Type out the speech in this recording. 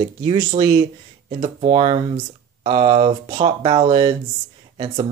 Usually in the forms of pop ballads and some